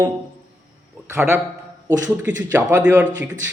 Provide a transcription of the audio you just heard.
খারাপ ওষুধ কিছু চাপা দেওয়ার চিকিৎসা।